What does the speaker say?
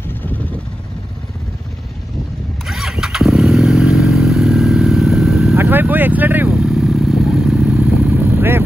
అటువైపు పోయి ఎక్సలేటర్ ఇవ్వు. రే.